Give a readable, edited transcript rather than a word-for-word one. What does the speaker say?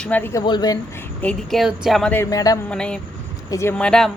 সীমাদিকে বলবেন। এইদিকে হচ্ছে আমাদের ম্যাডাম, মানে এই যে ম্যাডাম।